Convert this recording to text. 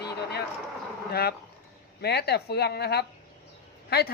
ตัวเนี้ย นะครับ แม้แต่เฟืองนะครับ ให้